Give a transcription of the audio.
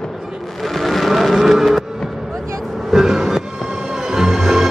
Und jetzt.